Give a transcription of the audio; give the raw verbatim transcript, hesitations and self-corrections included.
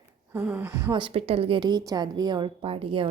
ಹಾಸ್ಪಿಟಲ್ಗೆ ರೀಚ್ ಆದ್ವಿ. ಅವಳ ಪಾಡಿಗೆ.